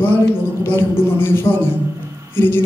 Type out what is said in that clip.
Na ukakubali huduma unayoifanya ili jina.